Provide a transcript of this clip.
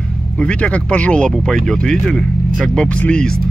Ну, Витя как по желобу пойдет, видели? Как бобслеист.